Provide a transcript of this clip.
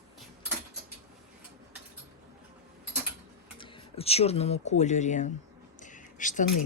В чорному кольорі штани.